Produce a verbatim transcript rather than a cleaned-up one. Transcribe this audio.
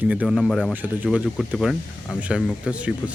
দেওয়ার নাম্বারে আমার সাথে যোগাযোগ করতে পারেন। আমি শামীম মুক্তার, শ্রীপুর।